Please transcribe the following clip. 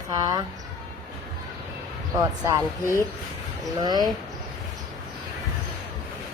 คะ ปลอดสารพิษ เห็นไหม